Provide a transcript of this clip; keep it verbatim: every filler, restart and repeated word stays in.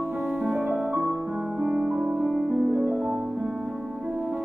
(no speech)